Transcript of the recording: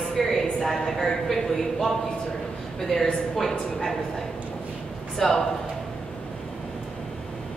Experience that I very quickly walk you through, but there is a point to everything. So.